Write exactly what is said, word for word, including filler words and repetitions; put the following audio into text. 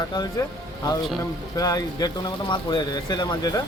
রাখা হয়েছে। আর ওখানে প্রায় দেড় টনের মতো মাল পড়ে আছে, সেলের মাল যেটা।